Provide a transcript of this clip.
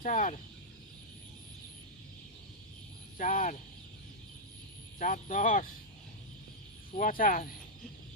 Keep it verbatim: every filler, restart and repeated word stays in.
চার চার চার দশ, সোয়া চার।